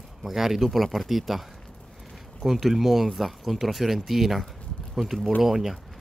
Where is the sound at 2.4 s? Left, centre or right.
Centre.